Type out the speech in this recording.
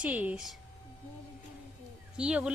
কি ওগুলো?